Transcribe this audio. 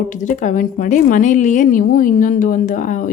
ಇದ್ದರೆ ಕಮೆಂಟ್ ಮಾಡಿ. ಮನೆಯಲ್ಲಿಯೇ ನೀವು ಇನ್ನೊಂದು ಒಂದು.